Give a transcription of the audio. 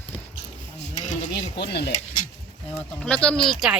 มันก็มีทุกคนนั่นแหละ แล้วก็มีไก่